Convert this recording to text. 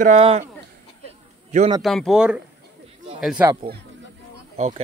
Entra Jonathan por el sapo. Ok.